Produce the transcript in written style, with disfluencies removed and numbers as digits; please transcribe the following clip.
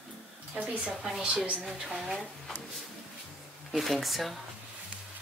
It'd be so funny if she was in the toilet. You think so?